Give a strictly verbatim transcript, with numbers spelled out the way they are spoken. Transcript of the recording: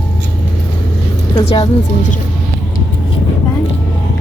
Kızcağızın zinciri. Ben.